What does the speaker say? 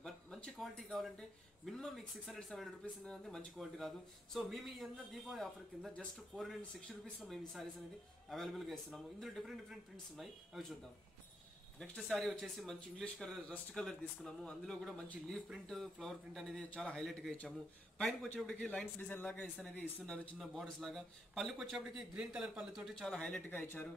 But మంచి quality కావాలంటే minimum మీకు 600-700 రూపీస్ అనేది మంచి క్వాలిటీ రాదు. సో మేము ఈ అన్న దీపావళి ఆఫర్ కింద జస్ట్ 460 రూపీస్ లో మేము ఈ సారీస్ అనేది అవైలబుల్ గా ఇస్తున్నాము. ఇందులో different different prints ఉన్నాయి, అవి చూద్దాం. నెక్స్ట్ శారీ వచ్చేసి మంచి English colour rust colour తీసుకున్నాము. అందులో కూడా మంచి leaf print, flower print అనేది చాలా హైలైట్ గా ఇచ్చాము. పైనకి వచ్చేటప్పటికి లైన్స్ డిజైన్ లాగా అనేది ఇస్తున్నారు, చిన్న బార్డర్స్ లాగా. పళ్ళుకి వచ్చేటప్పటికి గ్రీన్ కలర్ పళ్ళుతోటి చాలా హైలైట్ గా ఇచ్చారు.